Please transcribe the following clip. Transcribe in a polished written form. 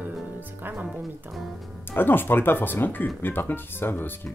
C'est quand même un bon mythe, hein. Ah non, je parlais pas forcément de cul, mais par contre, ils savent ce qui.